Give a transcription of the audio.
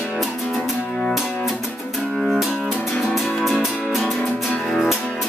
(no speech)